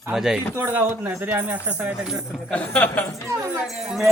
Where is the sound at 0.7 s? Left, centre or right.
Right.